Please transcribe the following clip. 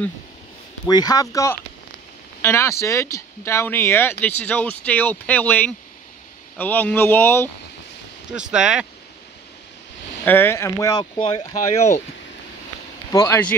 We have got an acid down here. This is all steel pilling along the wall, just there. And we are quite high up. But as you